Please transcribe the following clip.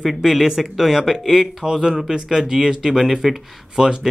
भी ले सकते हो। यहाँ पे 8,000 रुपीज़ का GST benefit first day.